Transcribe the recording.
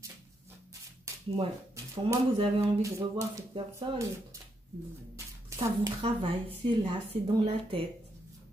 Ouais, pour moi, vous avez envie de revoir cette personne. Ça vous travaille, c'est là, c'est dans la tête.